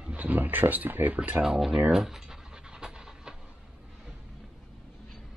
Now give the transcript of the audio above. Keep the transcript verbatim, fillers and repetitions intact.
My trusty paper towel here.